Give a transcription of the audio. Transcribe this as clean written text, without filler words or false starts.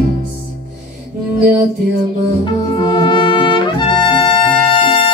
Ya te amaba.